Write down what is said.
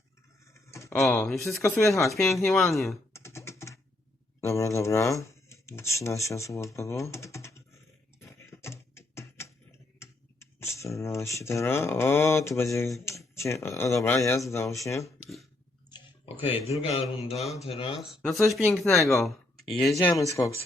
O, i wszystko słychać, pięknie, ładnie. Dobra, dobra. 13 osób odpadło. 14 teraz. O, tu będzie. O, dobra, jest, udało się. Okej, druga runda teraz. No coś pięknego. I jedziemy z koksem.